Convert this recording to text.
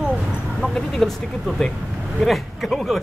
Nok ini tinggal sedikit tuh teh. Kira kamu gak.